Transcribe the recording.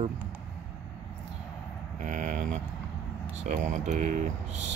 And so I want to do